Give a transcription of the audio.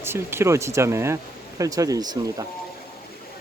7km 지점에 펼쳐져 있습니다.